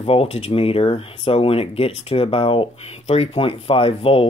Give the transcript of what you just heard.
Voltage meter, so when it gets to about 3.5 volts,